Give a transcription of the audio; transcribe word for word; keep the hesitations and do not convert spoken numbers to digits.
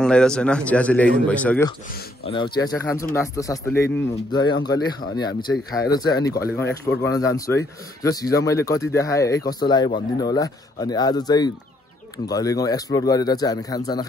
लगाइरहेको छैन, चिया चाहिँ ल्याइदिनु भइसक्यो। अनि अब चिया चिया खान्छौँ, नास्ता सास्ता ल्याइदिनु हुन्छ है अङ्कलले। अनि हामी चाहिँ खाएर चाहिँ अनि घले गाउँ एक्सप्लोर गर्न जान्छु है। जस हिजो मैले कति देखाएँ है, कस्तो लाग्यो भनिदिनु होला। अनि आज चाहिँ घले गाउँ एक्सप्लोर गरेर चाहिँ हामी खानासाना।